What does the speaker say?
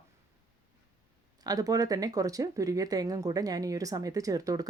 അതുപോലെ തന്നെ കുറച്ച് തുരുവിയ തേങ്ങയും കൂടെ ഞാൻ ഈ ഒരു സമയത്ത് ചേർത്ത് കൊടുക്കുന്നുണ്ട്.